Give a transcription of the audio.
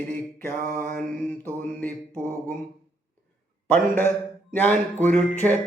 ചിരിക്കാൻ തോന്നിപ്പോകും. പണ്ട് ഞാൻ കുരുക്ഷേത്ര.